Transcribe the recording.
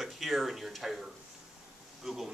Click here and your entire Google